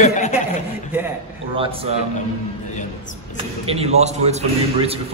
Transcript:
Yeah. All right. Any last words from you, Moruti, before